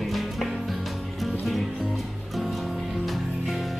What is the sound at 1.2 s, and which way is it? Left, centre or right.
Music, centre.